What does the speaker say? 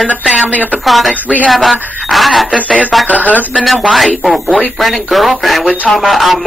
In the family of the products, we have I have to say it's like a husband and wife or boyfriend and girlfriend. We're talking about our